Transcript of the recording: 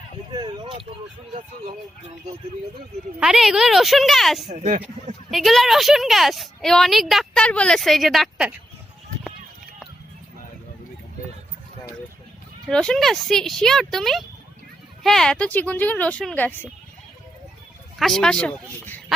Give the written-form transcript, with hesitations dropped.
আরে এগুলো রসুন গাছ, এগুলো রসুন গাছ। এই অনেক ডাক্তার বলেছে, এই যে ডাক্তার। রসুন গাছ শিওর তুমি? হ্যাঁ, এত চিকন চিকন রসুন গাছ। আসো আসো।